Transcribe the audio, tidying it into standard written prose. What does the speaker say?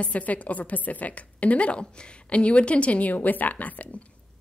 Pacific over Pacific in the middle. And you would continue with that method.